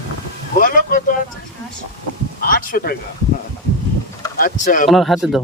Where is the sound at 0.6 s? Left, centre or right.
Left.